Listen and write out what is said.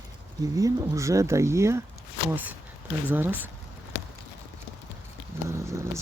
І він вже дає. Ось. Так, зараз. Зараз, зараз.